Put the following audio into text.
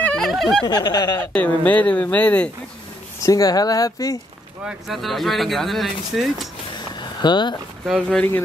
Hey, we made it, we made it. Chinga, hella happy? Why? Because I thought I was riding in the 96. Huh? I was riding in.